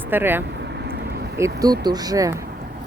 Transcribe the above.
Старе. І тут уже.